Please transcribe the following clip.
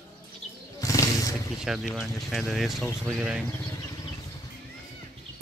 هي سخي شاهه ديوان جو شايد ريسٽ هائوس وغيره آهن.